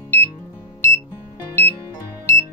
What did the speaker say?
(no speech)